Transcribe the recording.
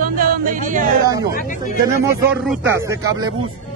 Dónde a dónde iría? Primer año. Tenemos dos rutas de cablebús.